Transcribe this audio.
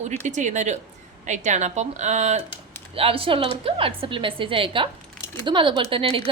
ഉരുട്ടി ചെയ്യുന്നൊരു ഐറ്റമാണ്. അപ്പം ആവശ്യമുള്ളവർക്ക് വാട്സപ്പിൽ മെസ്സേജ് അയക്കാം. ഇതും അതുപോലെ തന്നെയാണ്. ഇത്.